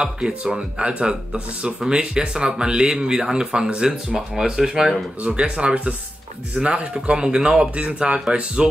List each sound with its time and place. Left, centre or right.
0.0 s speech: right
4.4 s speech: centre
5.2 s speech: right
7.7 s speech: right